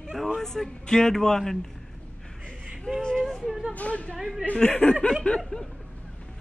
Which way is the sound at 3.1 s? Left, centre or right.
Centre.